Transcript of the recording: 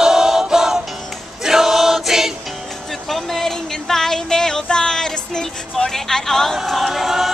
På, trå til. Du kommer ingen vei med å være snill, for det er altfor lett.